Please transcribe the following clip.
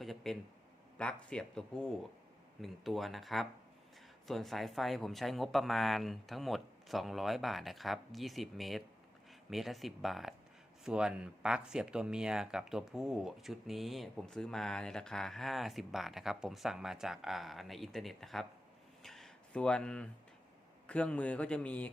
ก็จะเป็นปลั๊กเสียบตัวผู้ 1 ตัวนะครับ ส่วนสายไฟผมใช้งบประมาณทั้งหมด 200 บาทนะครับ 20 เมตร เมตรละ 10 บาท ส่วนปลั๊กเสียบตัวเมียกับตัวผู้ชุดนี้ผมซื้อมาในราคา 50 บาทนะครับ ผมสั่งมาจากในอินเทอร์เน็ตนะครับ ส่วนเครื่องมือก็จะมี